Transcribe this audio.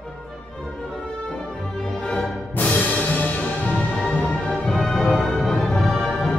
(no speech)